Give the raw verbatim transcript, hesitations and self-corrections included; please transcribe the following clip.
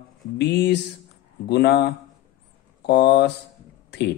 बीस गुना कॉस।